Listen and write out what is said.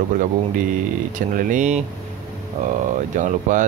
Bergabung di channel ini, jangan lupa